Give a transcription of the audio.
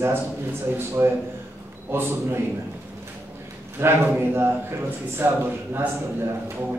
Zastupnica i u svoje osobno ime. Drago mi je da Hrvatski sabor nastavlja ovu